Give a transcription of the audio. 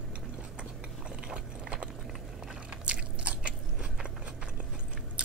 (no speech)